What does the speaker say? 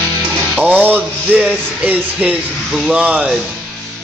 All this is his blood.